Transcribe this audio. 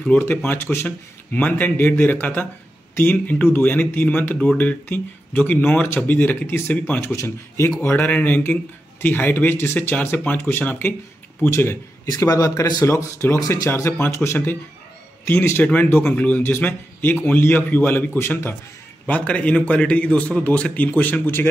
Floor थे 5 question. Month and date दे रखा था 3 × 2 यानी 3 मंथ 2 डेट थी जो कि 9 और 26 दे रखी थी, इससे भी 5 क्वेश्चन। एक order and ranking थी हाइट बेस्ड, जिससे 4 से 5 क्वेश्चन आपके पूछे गए। इसके बाद बात करें स्लॉक्स, स्लॉक्स से 4 से 5 क्वेश्चन थे, 3 स्टेटमेंट 2 कंक्लूजन, जिसमें एक only a few वाला भी क्वेश्चन था। बात करें इनइक्वालिटी की दोस्तों तो 2 से 3 क्वेश्चन पूछे गए।